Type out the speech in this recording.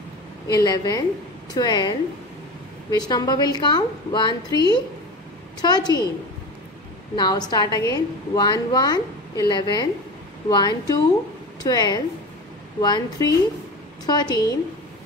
11, 12. Which number will come? 1, 3, 13. Now start again. 1, 1, 11, 1, 2, 12, 1, 3, 13.